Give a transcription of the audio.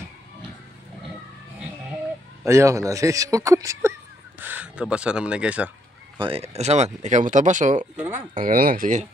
Ayaw na si sukod. Tabasa naman na guys ah. Asa man? Ikaw mo tabas o? Ito na lang. Ang gano'n lang, sige.